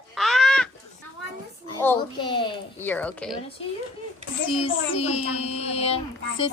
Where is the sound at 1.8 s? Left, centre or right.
Centre.